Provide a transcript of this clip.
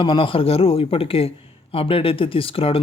మనోహర్ గారు ఇప్పటికే అప్డేట్ అయితే తీసుకురావడం.